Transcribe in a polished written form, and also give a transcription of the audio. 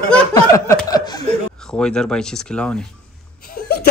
خو حیدر بای چیز کلاونی.